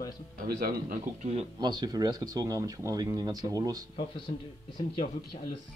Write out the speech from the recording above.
Da würde ich sagen, dann guck du, was wir für Rares gezogen haben. Ich guck mal wegen den ganzen Holos. Ich hoffe, es sind hier auch wirklich alles.